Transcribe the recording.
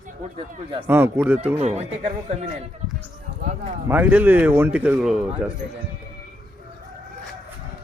ಕೂಡ್ದ ಎತ್ತುಗಳು ಜಾಸ್ತಿ. ಹಾಂ, ಕೂಡ್ದ ಎತ್ತುಗಳು. ಒಂಟಿ ಕರುಗಳು ಕಮ್ಮಿನೇ ಅಲ್ಲಿ. ಮಾಗಡಿಯಲ್ಲಿ ಒಂಟಿ ಕರುಗಳು ಜಾಸ್ತಿ. ಬೇಜಾನ್.